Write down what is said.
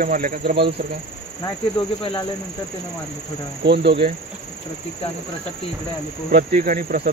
मारले का? जरा बाजू सर का. नाही, ते दोघे पहिले आले, नंतर त्यानं मारले थोड्या वेळाने. कोण दोघे? प्रतीक आणि प्रसाद, ते इकडे आले. प्रतीक आणि प्रसाद.